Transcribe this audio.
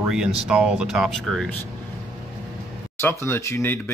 Reinstall the top screws. Something that you need to be